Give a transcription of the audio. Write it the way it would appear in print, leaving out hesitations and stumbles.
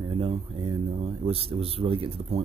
And it was really getting to the point.